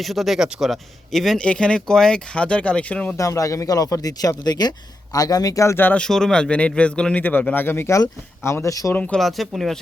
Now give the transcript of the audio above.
সুতো দিয়ে কাজ করা। ইভেন এখানে কয়েক হাজার কালেকশনের মধ্যে আমরা আগামীকাল অফার দিচ্ছি আপনাদেরকে। আগামীকাল যারা শোরুমে আসবেন এই ড্রেসগুলো নিতে পারবেন। আগামীকাল আমাদের শোরুম খোলা আছে পূর্ণিমা।